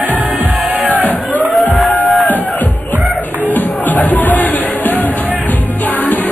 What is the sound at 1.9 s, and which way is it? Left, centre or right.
Music, left.